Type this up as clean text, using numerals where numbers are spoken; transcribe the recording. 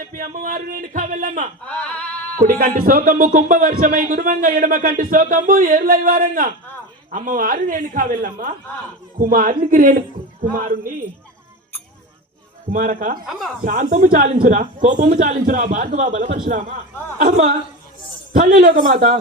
చెప్పి అమ్మవారు నేను కావెల్లమ్మ. కుడి కంటి శోకము కుంభ వర్షమై గురువంగా, ఎడమ కంటి శోకము ఏర్లై వారంగా అమ్మవారు నేను కావెల్లమ్మ. కుమారునికి రేణు కుమారుణ్ణి కుమారక శాంతము చాలించురా, కోపము చాలించురా భార్గవ బలపరశురామ. అమ్మా తల్లి లోకమాత.